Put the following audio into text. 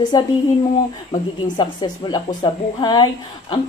Sasabihin mo, magiging successful ako sa buhay, ang